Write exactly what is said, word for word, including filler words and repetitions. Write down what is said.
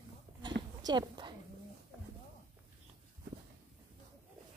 เจ็บ